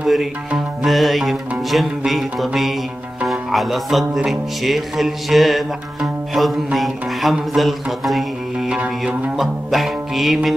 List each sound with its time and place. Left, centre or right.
0.0 s music: centre
9.4 s music: centre